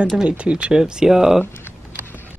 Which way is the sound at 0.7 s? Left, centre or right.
Right.